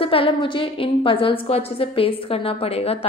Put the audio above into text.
सबसे पहले मुझे इन पजल्स को अच्छे से पेस्ट करना पड़ेगा।